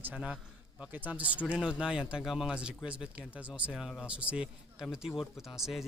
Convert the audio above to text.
ཆ་ན་བ་ཀི་ཙམ་སེ་སི་ཊུ་ཌེནཊ་ཡོད་ན་ཡང་ཏང་གང་མ་ང་རི་ཀུ་ཨེསཊ་བེད་ཀི་ཡང་ཏང་ཟོང་སེ་རང་རང་སོ་སེ་ཀ་མི་ཊི་བོཊ་པོ་ཏང་སེ།